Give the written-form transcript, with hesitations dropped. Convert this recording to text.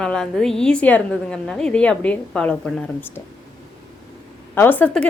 நல்லா இருந்தது, ஈஸியாக இருந்ததுங்கிறதுனால இதையே அப்படியே ஃபாலோ பண்ண ஆரம்பிச்சிட்டேன். அவசரத்துக்கு.